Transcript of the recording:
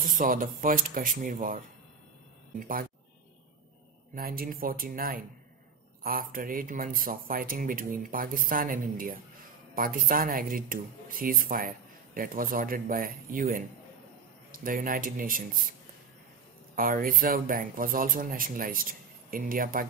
Saw the first Kashmir War in 1949. After 8 months of fighting between Pakistan and India, Pakistan agreed to ceasefire that was ordered by UN, the United Nations. Our Reserve Bank was also nationalized. India.